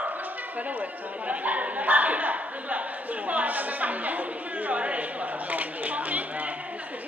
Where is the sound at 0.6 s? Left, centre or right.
Right.